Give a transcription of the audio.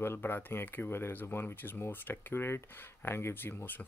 Well, but I think AccuWeather is the one which is most accurate and gives you most.